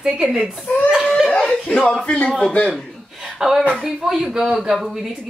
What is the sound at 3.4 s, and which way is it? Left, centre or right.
Speech, centre.